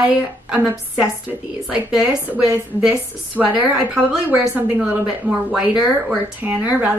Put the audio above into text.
I am obsessed with these. Like this with this sweater, I'd probably wear something a little bit more whiter or tanner rather